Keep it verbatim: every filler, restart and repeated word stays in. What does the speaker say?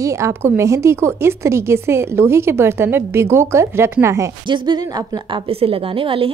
ये आपको मेहंदी को इस तरीके से लोहे के बर्तन में भिगो कर रखना है। जिस भी दिन आप, आप इसे लगाने वाले हैं।